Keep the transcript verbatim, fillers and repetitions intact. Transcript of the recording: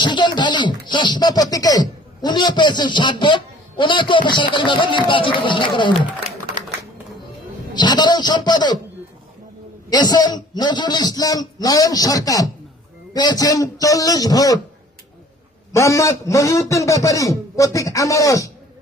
সুজন ঢালি চশমা প্রতীকে উনিও পেয়েছেন ষাট ভোট, ওনাকেও বেসরকারিভাবে নির্বাচিত ঘোষণা করা হলো। সাধারণ সম্পাদক এস এম নজরুল ইসলাম নয়ন সরকার পেয়েছেন চল্লিশ ভোট। মোহাম্মদ মহিউদ্দিন ব্যাপারী প্রতীক আনারস।